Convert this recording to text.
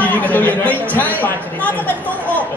กับตู้เย็นไม่ใช่ น่าจะเป็นตู้อบ